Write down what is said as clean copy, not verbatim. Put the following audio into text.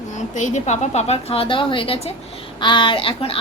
তো এই যে পাপার খাওয়া দাওয়া হয়ে গেছে। আর এখন।